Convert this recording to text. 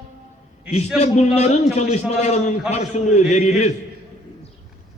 İşte bunların çalışmalarının karşılığı verilir.